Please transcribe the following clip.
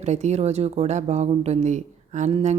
ప్రతిరోజు కూడా బాగుంటుంది. ఆనందంగా.